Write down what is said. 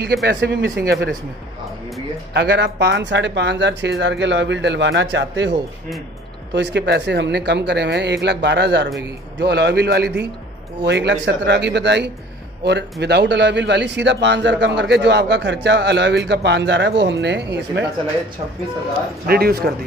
के पैसे भी मिसिंग है फिर इसमें। हाँ ये भी है। अगर आप 5, 5,500, 6,000 के अलॉय व्हील डलवाना चाहते हो तो इसके पैसे हमने कम करे हुए हैं 1,12,000 रुपये की। जो अलॉय व्हील वाली थी वो 1,17,000 की बताई, और without alloy wheel वाली सीधा 5,000 कम करके जो आपका खर्चा अलॉय व्हील का 5,000 है वो हमने इसमें चला है 26,000 रिड्यूस कर दिया।